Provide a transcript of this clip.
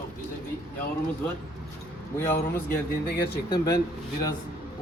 Çok güzel bir yavrumuz var. Bu yavrumuz geldiğinde gerçekten ben biraz